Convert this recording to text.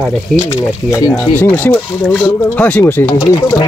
Ada শিং আর কি। শিং, শিং, শিং। হ্যাঁ, শিং, শিং, শিং।